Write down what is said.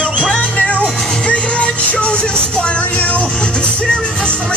Brand new, big light shows inspire you. Let's hear it for some.